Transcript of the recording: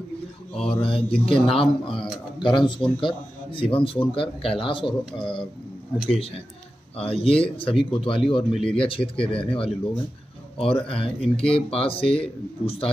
और जिनके नाम करण सोनकर, शिवम सोनकर, कैलाश और मुकेश हैं। ये सभी कोतवाली और मलेरिया क्षेत्र के रहने वाले लोग हैं और इनके पास से पूछताछ।